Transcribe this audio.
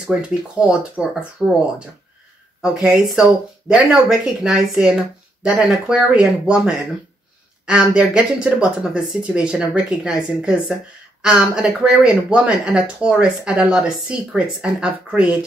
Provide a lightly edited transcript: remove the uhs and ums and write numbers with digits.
Going to be called for a fraud. Okay, so they're now recognizing that an Aquarian woman, they're getting to the bottom of the situation and recognizing, because an Aquarian woman and a Taurus had a lot of secrets and have created.